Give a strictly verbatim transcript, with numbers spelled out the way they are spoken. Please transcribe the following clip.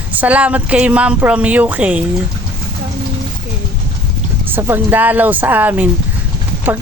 Salamat kay Ma'am from U K From U K. Sa pagdalaw sa amin. Pag